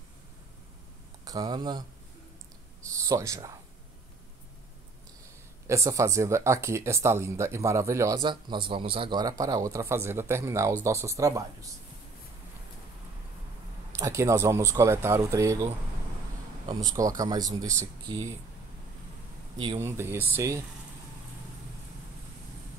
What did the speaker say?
Cana, soja. Essa fazenda aqui está linda e maravilhosa. Nós vamos agora para outra fazenda terminar os nossos trabalhos. Aqui nós vamos coletar o trigo. Vamos colocar mais um desse aqui e um desse.